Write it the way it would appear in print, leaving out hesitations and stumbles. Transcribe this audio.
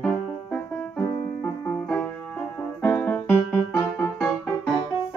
(no speech)